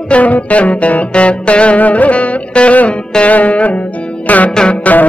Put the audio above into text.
(no speech)